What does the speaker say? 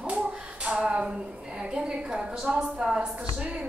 Генрик, пожалуйста, расскажи.